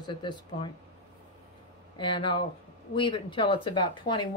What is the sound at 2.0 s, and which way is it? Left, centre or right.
Speech, centre.